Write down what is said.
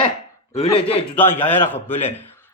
Öyle değil, dudağın yayarak öp böyle.